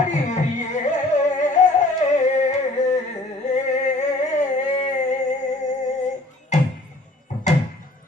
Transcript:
அடியே.